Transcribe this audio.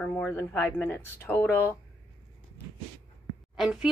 For more than 5 minutes total. And feel